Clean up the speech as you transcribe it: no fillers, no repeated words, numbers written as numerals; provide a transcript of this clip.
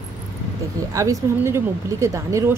देखिए अब इसमें हमने जो मूंगफली के दाने रोस्ट